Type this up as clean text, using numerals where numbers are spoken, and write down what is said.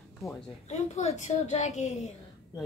Come on, AJ. I'm gonna put a chill jacket in. No,